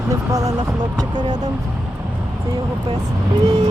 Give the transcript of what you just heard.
Не впала на хлопчика рядом. Це його пес. Привіт!